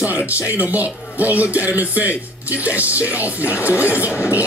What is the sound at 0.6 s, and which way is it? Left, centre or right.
Speech, right.